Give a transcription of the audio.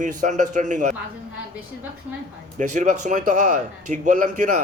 Misunderstanding হয়? হ্যাঁ, বেশিরভাগ সময় হয়। বেশিরভাগ সময় তো হয়, ঠিক বললাম কি না?